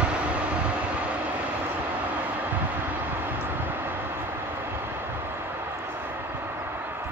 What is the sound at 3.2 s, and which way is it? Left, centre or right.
Vehicle, right.